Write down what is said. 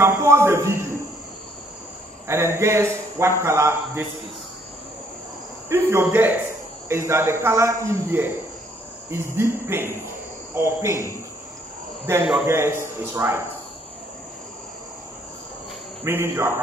Can pause the video and then guess what color this is. If your guess is that the color in here is deep pink or pink, then your guess is right. Meaning you are